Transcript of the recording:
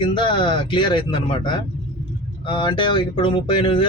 కింద క్లియర్ అవుతుంది అనమాట. అంటే ఇప్పుడు 38,000.